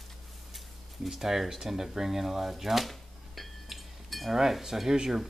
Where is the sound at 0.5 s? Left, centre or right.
Centre.